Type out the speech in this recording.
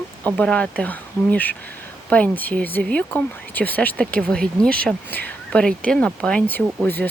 Обирати між пенсією за віком, чи все ж таки вигідніше перейти на пенсію у зв'язку.